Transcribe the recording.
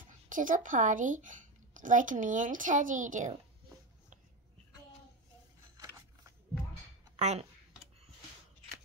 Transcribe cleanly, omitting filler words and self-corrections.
To the potty like me and Teddy do. I'm.